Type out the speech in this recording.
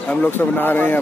हम लोग सब नहा रहे हैं।